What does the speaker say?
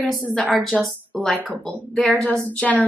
Fragrances that are just likable. They are just generally